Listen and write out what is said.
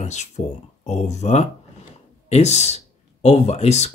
Transform over s over s.